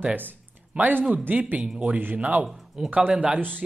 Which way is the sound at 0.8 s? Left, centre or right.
Right.